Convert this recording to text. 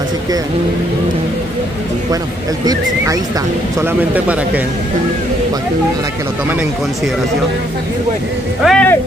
Así que, bueno, el tips ahí está, solamente para que lo tomen en consideración.